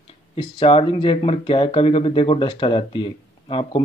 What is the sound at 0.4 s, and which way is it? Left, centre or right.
Speech, left.